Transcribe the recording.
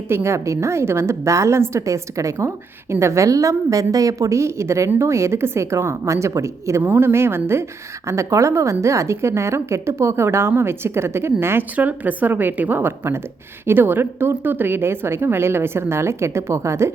சேர்த்திங்க அப்படின்னா இது வந்து பேலன்ஸ்டு டேஸ்ட் கிடைக்கும். இந்த வெல்லம், வெந்தய பொடி இது ரெண்டும் எதுக்கு சேர்க்குறோம், மஞ்சள் பொடி, இது மூணுமே வந்து அந்த குழம்பு வந்து அதிக நேரம் கெட்டு போக விடாமல் வச்சுக்கிறதுக்கு நேச்சுரல் ப்ரிசர்வேட்டிவாக ஒர்க் பண்ணுது. இது ஒரு 2 to 3 days வரைக்கும் வெளியில் வச்சுருந்தாலே கெட்டு போகாது.